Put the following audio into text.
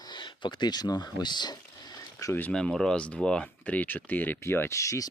Фактично, ось, якщо візьмемо раз, два, три, чотири, п'ять, шість.